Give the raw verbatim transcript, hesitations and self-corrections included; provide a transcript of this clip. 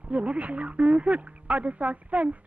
என்ன விஷயம்? அது சஸ்பென்ஸ்.